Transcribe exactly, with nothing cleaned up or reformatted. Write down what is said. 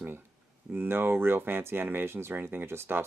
Me. No real fancy animations or anything, it just stops.